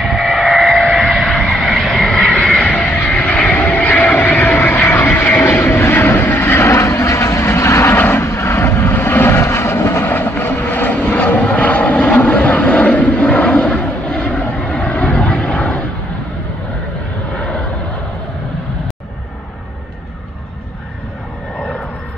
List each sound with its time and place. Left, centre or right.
0.0 s vehicle: centre
2.8 s music: left
3.2 s vehicle: left
5.6 s vehicle: left
6.5 s vehicle: left
10.0 s vehicle: left
17.4 s vehicle: centre